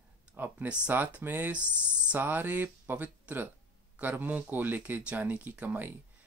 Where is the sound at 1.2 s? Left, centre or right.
Right.